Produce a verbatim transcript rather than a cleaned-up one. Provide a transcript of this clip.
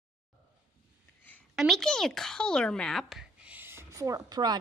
I'm making a color map for a project.